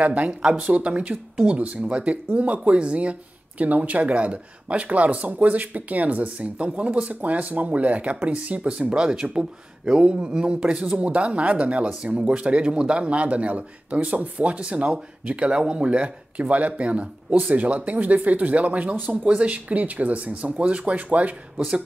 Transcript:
Agradar em absolutamente tudo, assim, não vai ter uma coisinha que não te agrada. Mas claro, são coisas pequenas assim. Então quando você conhece uma mulher que a princípio, assim, brother, tipo, eu não preciso mudar nada nela, assim, eu não gostaria de mudar nada nela. Então isso é um forte sinal de que ela é uma mulher que vale a pena. Ou seja, ela tem os defeitos dela, mas não são coisas críticas, assim, são coisas com as quais você